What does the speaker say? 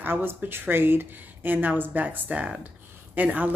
I was betrayed and I was backstabbed. And I